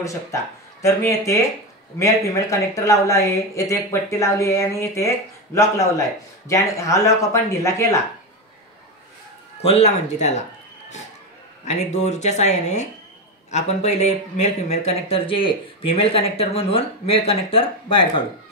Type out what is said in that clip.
शकता. तर मी येथे male female connector लावला आहे, येथे एक पट्टी लावली आहे आणि येथे एक लॉक लावला आहे. ज्याने हा लॉक आपण ढिला केला, खोलला म्हणजे त्याला, आणि दोरीच्या साहाय्याने आपण पहिले male female connector जे फिमेल कनेक्टर म्हणून मेल कनेक्टर बाहेर काढू.